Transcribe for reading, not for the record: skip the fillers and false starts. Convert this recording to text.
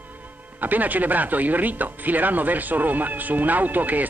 Appena celebrato il rito, fileranno verso Roma su un'auto che è